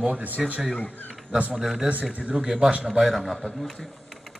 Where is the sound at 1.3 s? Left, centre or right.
Right.